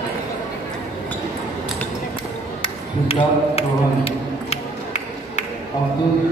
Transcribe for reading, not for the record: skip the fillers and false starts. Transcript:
Siddharth Rohan, Abdul.